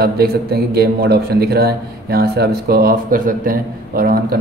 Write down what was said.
आप देख सकते हैं कि game mode option दिख रहा है, यहाँ से आप इसको ऑफ कर सकते हैं और ऑन करना।